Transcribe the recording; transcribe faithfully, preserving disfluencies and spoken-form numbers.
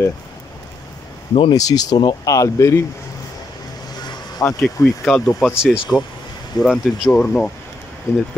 Non esistono alberi, anche qui caldo pazzesco durante il giorno e nel